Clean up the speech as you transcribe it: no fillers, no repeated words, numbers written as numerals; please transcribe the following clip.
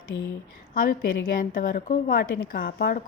అవి పెరిగేంత వరకు వాటిని కాపాడు.